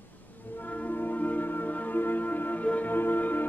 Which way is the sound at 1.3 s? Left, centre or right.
Left.